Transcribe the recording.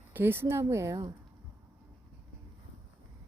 계수나무예요.